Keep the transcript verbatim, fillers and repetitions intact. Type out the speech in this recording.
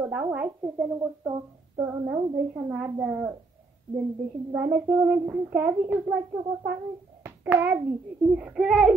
Dá um like se você não gostou, não deixa nada, deixa dislike, mas pelo menos se inscreve e os likes que eu gostar, inscreve, inscreve.